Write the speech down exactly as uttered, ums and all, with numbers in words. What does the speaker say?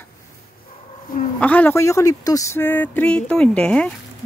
Akala ko eucalyptus uh, tree to, hindi.